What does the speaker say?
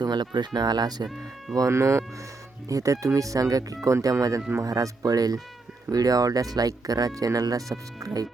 तुम्हाला प्रश्न आला असेल भावांनो, हे तर तुम्हीच सांगा की कोणत्या मैदानात महाराज पळेल. व्हिडिओ आवडल्यास लाईक करा, चॅनलला सबस्क्राईब.